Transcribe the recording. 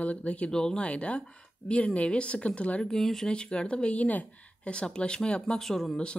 Aralık'taki dolunay da bir nevi sıkıntıları gün yüzüne çıkardı ve yine hesaplaşma yapmak zorundasın.